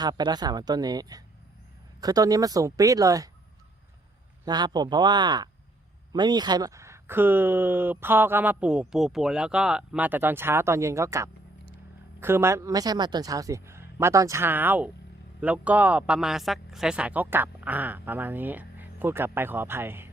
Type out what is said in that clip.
ครับเป็นลักษณะเหมือนต้นนี้ คือต้นนี้มันสูงปี๊ดเลย นะครับผมเพราะว่า ไม่มีใครมาคือพ่อก็มาปลูกปลูกปลูกแล้วก็มาแต่ตอนเช้าตอนเย็นก็กลับ คือมาไม่ใช่มาตอนเช้าสิ มาตอนเช้า แล้วก็ประมาณสักสายๆก็กลับ ประมาณนี้ พูดกลับไปขออภัย